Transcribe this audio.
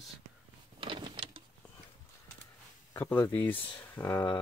A couple of these.